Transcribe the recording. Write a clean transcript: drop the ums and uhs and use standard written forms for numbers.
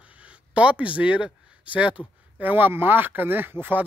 Topzera, certo? É uma marca, né? Vou falar.